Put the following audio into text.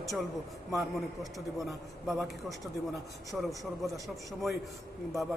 চলবো, মার মনে কষ্ট দিব না, বাবাকে কষ্ট দিব না, সর্বদা সবসময় বাবা।